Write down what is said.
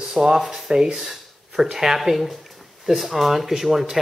Soft face for tapping this on, because you want to